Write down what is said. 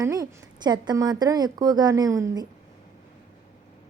కానీ చెత్త మాత్రం ఎక్కువగానే ఉంది.